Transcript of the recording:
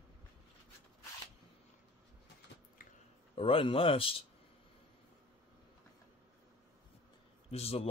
Alright, and last, this is a